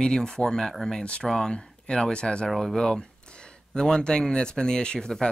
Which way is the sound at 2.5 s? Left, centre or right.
Centre.